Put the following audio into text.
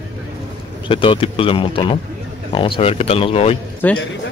Pues hay todo tipo de moto, ¿no? Vamos a ver qué tal nos va hoy. ¿Sí?